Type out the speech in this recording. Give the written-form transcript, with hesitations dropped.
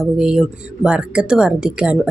ആവുകയും ബർക്കത്ത് വർദ്ധിക്കാനും.